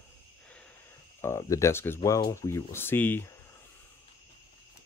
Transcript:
The desk as well, we will see.